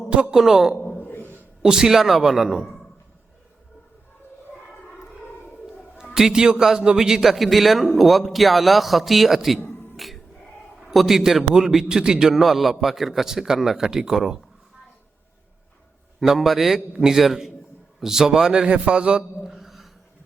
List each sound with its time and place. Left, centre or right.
0.1 s a man's voice: centre
0.8 s a sound: left
1.6 s a man's voice: centre
6.1 s a man's voice: centre
10.0 s music: centre
10.8 s a man's voice: centre
16.2 s a man's voice: centre; by 19.2 s right
19.5 s a sound: centre